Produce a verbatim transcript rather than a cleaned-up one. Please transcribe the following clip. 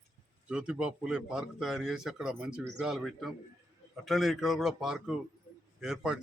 Jyotiba Phule park తయారు చేసి అక్కడ మంచి విగ్రహాలు పెట్టాం. అట్లనే ఇక్కడ కూడా పార్కు ఏర్పాటు.